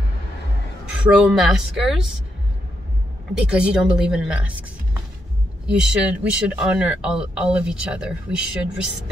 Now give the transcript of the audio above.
Pro-maskers because you don't believe in masks. We should honor all of each other. We should respect.